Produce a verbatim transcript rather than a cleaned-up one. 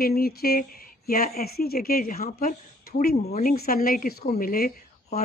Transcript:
के नीचे या ऐसी जगह जहाँ पर थोड़ी मॉर्निंग सनलाइट इसको मिले। और।